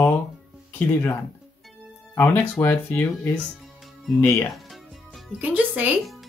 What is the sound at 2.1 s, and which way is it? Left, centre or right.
Speech, left.